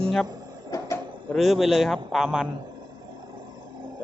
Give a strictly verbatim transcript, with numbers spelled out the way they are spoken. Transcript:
ครับ รื้อไปเลยครับป่ามัน